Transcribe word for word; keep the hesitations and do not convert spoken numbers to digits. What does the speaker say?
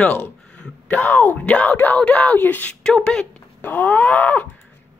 No, no, no, no, no, you stupid. Oh.